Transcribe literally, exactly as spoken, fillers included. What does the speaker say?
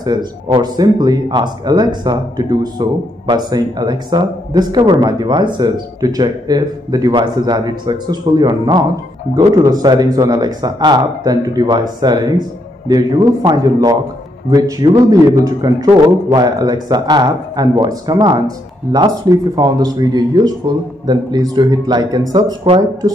Or simply ask Alexa to do so by saying, Alexa, discover my devices. To check if the device is added successfully or not, go to the settings on Alexa app, then to device settings. There you will find a lock which you will be able to control via Alexa app and voice commands. Lastly, if you found this video useful, then please do hit like and subscribe to